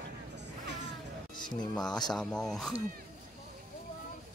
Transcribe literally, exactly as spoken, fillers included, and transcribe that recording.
Sino yung mga kasama ko?